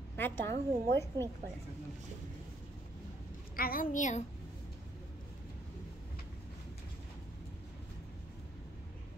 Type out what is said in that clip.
من دارم homework می‌کنم. الان میام.